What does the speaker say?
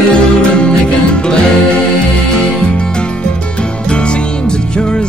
Children, they can play. It seems it sure is.